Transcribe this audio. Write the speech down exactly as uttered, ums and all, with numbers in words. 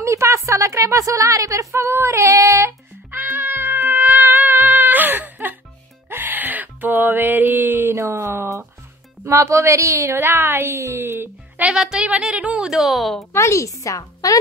Mi passa la crema solare, per favore? Ah! Poverino. Ma poverino, dai! L'hai fatto rimanere nudo! Ma Alissa, ma non